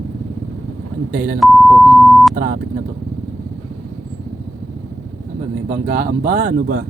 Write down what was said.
Ang tela ng traffic na to. Ano ba, may banggaan ba? Ano ba?